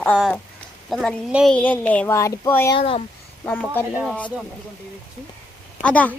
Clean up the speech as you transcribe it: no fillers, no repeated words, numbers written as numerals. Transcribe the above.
ഇപ്പൊ നല്ല വെയിലല്ലേ, വാടിപ്പോയാ നമുക്കെന്നെ. എല്ലാതും അങ്ങോട്ട് കൊണ്ടുപോയി വെച്ചു. അതാ.